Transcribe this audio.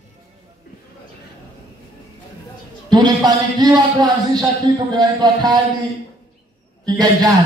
Tulifanikiwa kuanzisha kitu kinaitwa kadi kiganjani.